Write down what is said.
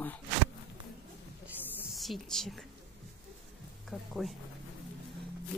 Ситчик какой.